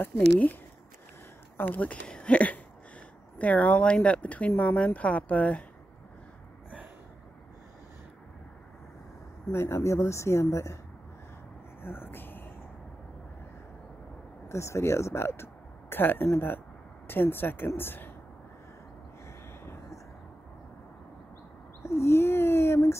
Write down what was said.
Maybe. Oh, look, they're all lined up between Mama and Papa. You might not be able to see them, but okay. This video is about to cut in about 10 seconds. Yay, I'm excited.